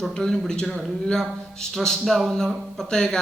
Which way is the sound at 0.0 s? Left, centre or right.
Centre.